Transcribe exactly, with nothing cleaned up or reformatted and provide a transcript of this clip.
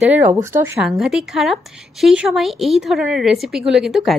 অবস্থাও সাংঘাতিক খারাপ, সেই সময় এই ধরনের রেসিপিগুলো কিন্তু কাজে।